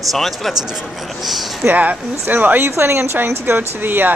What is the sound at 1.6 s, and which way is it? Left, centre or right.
Speech, right.